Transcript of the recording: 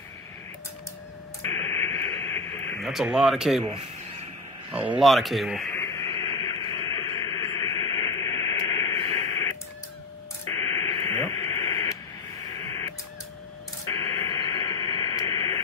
That's a lot of cable. A lot of cable. Yep.